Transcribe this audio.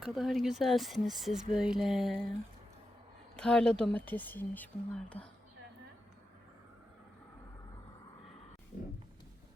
Ne kadar güzelsiniz siz böyle. Tarla domatesiymiş bunlar da.